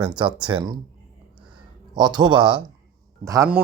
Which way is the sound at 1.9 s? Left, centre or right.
Centre.